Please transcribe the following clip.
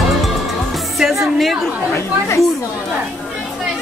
Sésamo negro puro.